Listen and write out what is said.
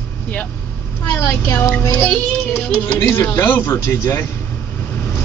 Yep. I like elevators too. And these are Dover, TJ.